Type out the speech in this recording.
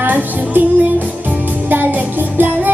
Wśród innych dalekich planet.